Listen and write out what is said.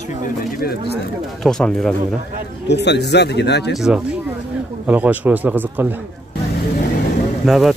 90lik razmeri. 90 Jizzaxnikida aka. Jizzaxniki. Aloqa chiqarasizlar qiziqqanlar. Navbat.